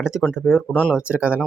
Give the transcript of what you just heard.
கடத்தி கொண்டு போய் ஒரு குடோன்ல வச்சிருக்கதெல்லாம்.